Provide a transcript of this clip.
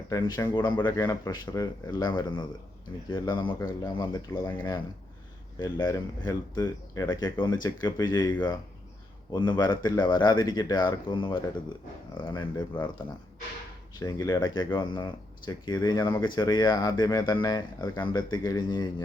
Tension കൂടുമ്പോഴൊക്കെയാണ് pressure എല്ലാം വരുന്നത്. എനിക്കെല്ലാം നമുക്കെല്ലാം വന്നിട്ടുള്ളത് അങ്ങനെയാണ്. എല്ലാവരും ഹെൽത്ത് ഇടയ്ക്കൊക്കെ ഒന്ന് ചെക്കപ്പ് ചെയ്യുക. ഒന്നും വരത്തില്ല, വരാതിരിക്കട്ടെ, ആർക്കും ഒന്നും വരരുത്, അതാണ് എൻ്റെ പ്രാർത്ഥന. പക്ഷേ എങ്കിലും ഇടയ്ക്കൊക്കെ ഒന്ന് ചെക്ക് ചെയ്ത് കഴിഞ്ഞാൽ നമുക്ക് ചെറിയ ആദ്യമേ തന്നെ അത് കണ്ടെത്തി കഴിഞ്ഞ് കഴിഞ്ഞാൽ.